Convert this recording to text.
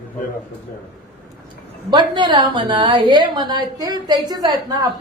बडनेरा म्हणा, हे म्हणा, ते त्याचेच आहेत ना.